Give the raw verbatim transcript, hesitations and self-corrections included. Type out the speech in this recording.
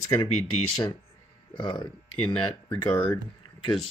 It's gonna be decent, uh, in that regard, because